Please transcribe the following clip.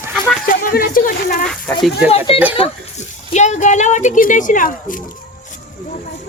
చెప్ప మీద వచ్చి కొట్టినా. గల పట్టి కింద వేసిన.